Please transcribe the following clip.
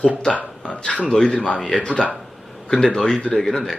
곱다. 참 너희들 마음이 예쁘다. 근데 너희들에게는 내가